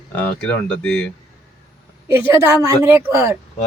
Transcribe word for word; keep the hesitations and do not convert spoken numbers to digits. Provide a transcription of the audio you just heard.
कितें म्हणटा ती? यशोदा मांद्रेकर.